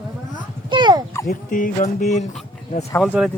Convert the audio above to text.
হৃতিক, রণবীর ছাগল চড়াইতে।